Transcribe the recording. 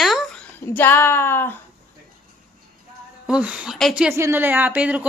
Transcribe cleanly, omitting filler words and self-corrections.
Ya. Uf, estoy haciéndole a Pedro.